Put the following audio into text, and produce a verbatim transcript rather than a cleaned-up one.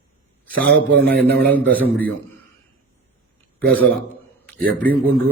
சாக போகிற நான் என்ன வேணாலும் பேச முடியும், பேசலாம். எப்படியும் கொண்டு.